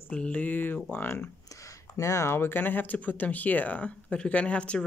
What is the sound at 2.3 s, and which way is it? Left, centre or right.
Speech, left.